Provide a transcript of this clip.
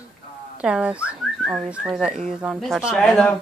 Jealous, obviously, that you use on touch. Shiloh.